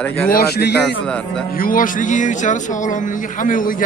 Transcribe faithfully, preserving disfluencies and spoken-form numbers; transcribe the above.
Yuvoshligi, yuvoshligi, yeb ichari, sog'lomligi, hamma yo'g'i.